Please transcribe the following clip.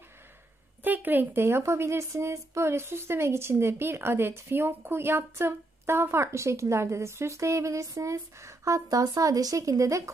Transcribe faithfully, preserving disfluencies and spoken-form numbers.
Tek renkte yapabilirsiniz. Böyle süslemek için de bir adet fiyonk yaptım. Daha farklı şekillerde de süsleyebilirsiniz. Hatta sade şekilde de.